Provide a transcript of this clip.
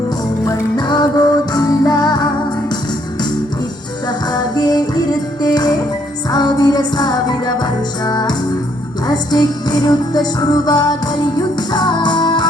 ಮಣ್ಣಾಗೋದಿಲ್ಲ, ಇದ್ದ ಹಾಗೆ ಇರುತ್ತೆ ಸಾವಿರ ಸಾವಿರ ವರುಷ. ಪ್ಲಾಸ್ಟಿಕ್ ವಿರುದ್ಧ ಶುರುವಾಗಲಿ ಯುದ್ಧ.